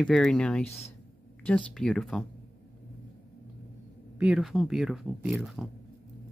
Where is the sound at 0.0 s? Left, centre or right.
Centre.